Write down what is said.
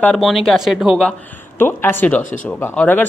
carbonic acid होगा तो acidosis होगा, और अगर